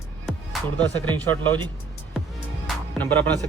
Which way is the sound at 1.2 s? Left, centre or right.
Centre.